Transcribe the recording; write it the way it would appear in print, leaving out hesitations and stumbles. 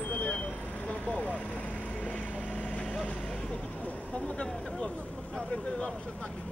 Павло, де хлопці?